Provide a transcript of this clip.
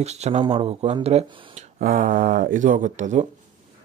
Mix ಚೆನ್ನಾಗಿ ಮಾಡಬೇಕು, ಅಂದರೆ ಇದು ಆಗುತ್ತದು.